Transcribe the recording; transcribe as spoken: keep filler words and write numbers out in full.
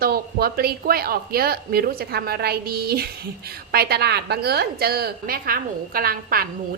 ตกหัวปลีกล้วยออกเยอะ ไม่รู้จะทำอะไรดี ไปตลาดบังเอิญเจอแม่ค้าหมูกำลังปั่นหมู